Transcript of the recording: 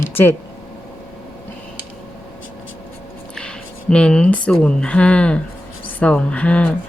7เน้น05 25